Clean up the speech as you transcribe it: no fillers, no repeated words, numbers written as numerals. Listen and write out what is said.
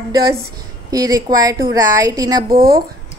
Does he require to write in a book?